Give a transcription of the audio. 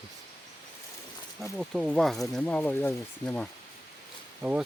Або то уваги немало, я не знімав. А от.